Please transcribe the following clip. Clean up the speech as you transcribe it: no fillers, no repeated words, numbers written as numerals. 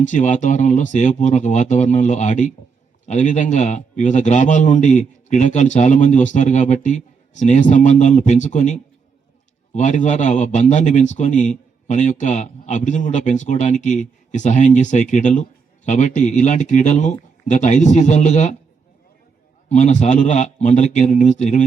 మంచి వాతావరణంలో, సేవపూర్వక వాతావరణంలో ఆడి, అదేవిధంగా వివిధ గ్రామాల నుండి క్రీడాకారులు చాలామంది వస్తారు కాబట్టి స్నేహ సంబంధాలను పెంచుకొని వారి ద్వారా బంధాన్ని పెంచుకొని మన యొక్క అభివృద్ధిని కూడా పెంచుకోవడానికి ఈ సహాయం చేస్తాయి క్రీడలు. కాబట్టి ఇలాంటి క్రీడలను గత 5 సీజన్లుగా మన సాలూరా మండల కేంద్రం.